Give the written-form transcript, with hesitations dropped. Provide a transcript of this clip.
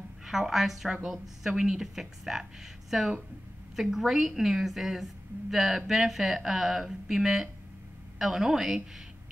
How I struggled, so we need to fix that. So the great news is the benefit of Bement Illinois.